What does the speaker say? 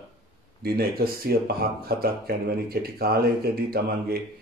දින 105ක් 7ක් යන වැනි කෙටි කාලයකදී තමන්ගේ.